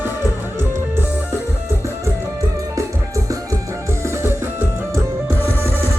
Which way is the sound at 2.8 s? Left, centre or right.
Right.